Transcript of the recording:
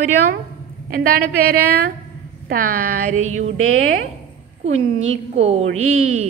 എന്താണ് പേര്? താരയുടെ കുഞ്ഞിക്കോഴി.